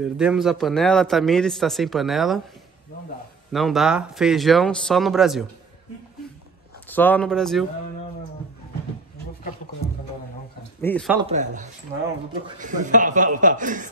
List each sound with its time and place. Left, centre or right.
0.0 s a man's voice: centre
3.5 s a man's voice: centre
6.9 s a man's voice: centre
10.8 s a man's voice: centre
11.1 s a man's voice: centre